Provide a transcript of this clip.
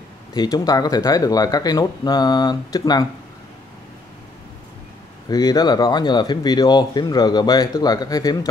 Thì chúng ta có thể thấy được là các cái nút chức năng ghi rất là rõ, như là phím video, phím RGB, tức là các cái phím.